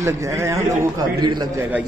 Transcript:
लग जाएगा यहाँ लोगों का, भीड़ लग जाएगा।